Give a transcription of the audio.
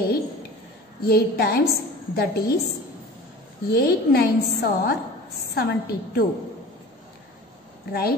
8 8 times, that is 8 nines are 72. Right.